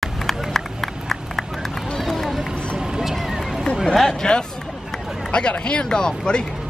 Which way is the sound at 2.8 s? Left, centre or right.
Centre.